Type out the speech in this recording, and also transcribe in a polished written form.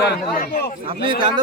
আপনি।